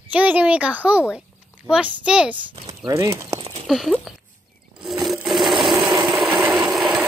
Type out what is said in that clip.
You're gonna make a hole. What's this? Ready? Mm-hmm.